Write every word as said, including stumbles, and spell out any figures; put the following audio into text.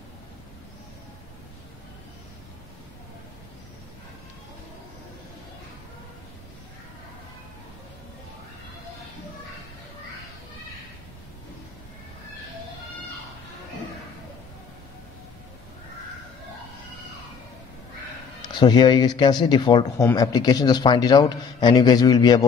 So here you guys can see default home application, just find it out and you guys will be able.